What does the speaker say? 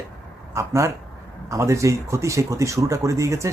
আপনার আমাদের যেই ক্ষতি, সেই ক্ষতির শুরুটা করে দিয়ে গেছে।